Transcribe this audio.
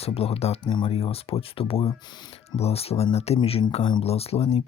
Благодатна Марія, Господь з тобою, благословенна ти між жінками, благословений.